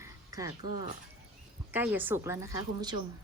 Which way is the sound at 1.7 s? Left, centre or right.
Centre.